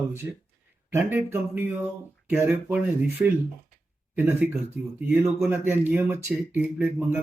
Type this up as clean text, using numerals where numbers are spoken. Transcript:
હોય છે. બ્રાન્ડેડ કંપનીઓ ક્યારે પણ રિફિલ એ નથી કરતી હોતી. એ લોકોના ત્યાં નિયમ જ છે, ટેમ્પલેટ મંગાવી.